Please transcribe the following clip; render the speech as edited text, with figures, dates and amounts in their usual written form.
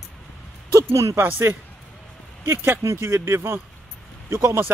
Tout moun pase, gen kèk moun ki ret devan. Yo kòmanse.